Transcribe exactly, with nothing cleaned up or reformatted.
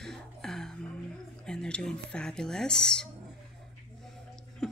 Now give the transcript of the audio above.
Um, and they're doing fabulous.